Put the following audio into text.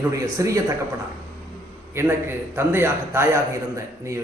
என்னுடைய சிறிய தகப்பனார், எனக்கு தந்தையாக தாயாக இருந்த நீ.